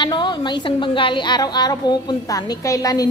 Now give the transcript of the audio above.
Ano, may isang Bengali araw-araw pumupunta, ni kailan.